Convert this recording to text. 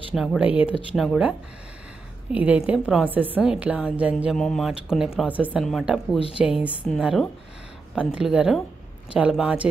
వచ్చినా కూడా ఏది వచ్చినా కూడా ఇదైతే ప్రాసెస్. ఇట్లా జంజము మార్చుకునే ప్రాసెస్ అనమాట. పూజ చేయిస్తున్నారు పంతులు గారు, చాలా బాగా.